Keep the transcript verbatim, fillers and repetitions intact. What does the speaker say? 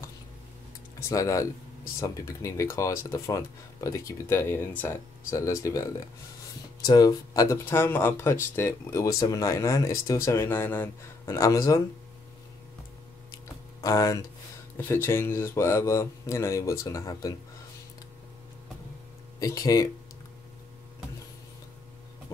It's like that. Some people clean their cars at the front, but they keep it dirty inside. So let's leave it there. So at the time I purchased it, it was seven ninety-nine. It's still seven ninety-nine on Amazon. And if it changes, whatever, you know what's gonna happen. It came.